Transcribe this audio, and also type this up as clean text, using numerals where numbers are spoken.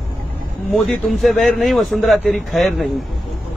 मोदी तुमसे वैर नहीं, वसुंधरा तेरी खैर नहीं।